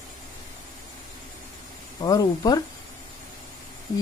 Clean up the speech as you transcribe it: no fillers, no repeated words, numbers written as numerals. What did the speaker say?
और ऊपर।